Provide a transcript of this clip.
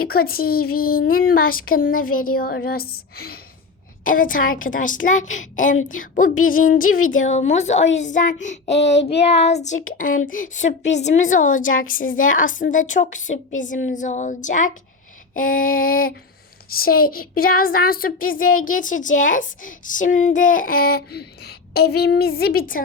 Niko TV'nin başkanına veriyoruz. Evet arkadaşlar, bu birinci videomuz. O yüzden birazcık sürprizimiz olacak size. Aslında çok sürprizimiz olacak. Birazdan sürprize geçeceğiz. Şimdi evimizi bir